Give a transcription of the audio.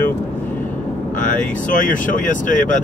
I saw your show yesterday about